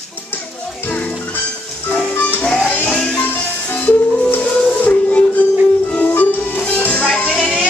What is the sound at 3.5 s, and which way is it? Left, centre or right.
Music, left.